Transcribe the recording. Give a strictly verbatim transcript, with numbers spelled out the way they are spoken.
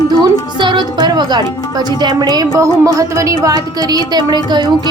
ધૂન સરોદ પર વગાડી. પછી તેમણે બહુ મહત્વની વાત કરી. તેમણે કહ્યું કે.